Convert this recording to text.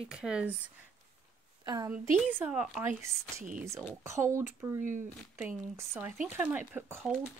Because these are iced teas or cold brew things, so I think I might put cold